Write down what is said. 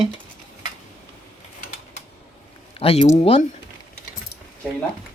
Ayuan. China?